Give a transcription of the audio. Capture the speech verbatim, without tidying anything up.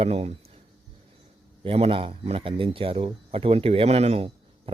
వేమన మనకు అందించారు. అటువంటి వేమనను.